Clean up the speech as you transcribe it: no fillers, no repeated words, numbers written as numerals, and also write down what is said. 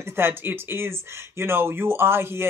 That it is, you know, you are here.